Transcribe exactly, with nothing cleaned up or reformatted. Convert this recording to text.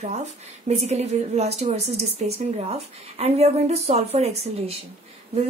Graph, basically velocity versus displacement graph, and we are going to solve for acceleration. We'll